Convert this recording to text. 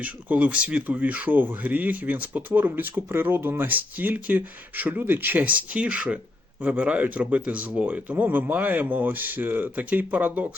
Коли в світ увійшов гріх, він спотворив людську природу настільки, що люди частіше вибирають робити зло. І тому ми маємо ось такий парадокс.